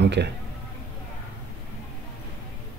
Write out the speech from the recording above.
Mwanamke.